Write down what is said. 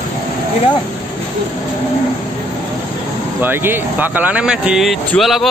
Wah, iki bakalannya meh dijual apa?